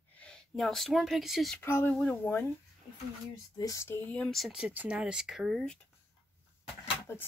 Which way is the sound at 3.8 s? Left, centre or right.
Left.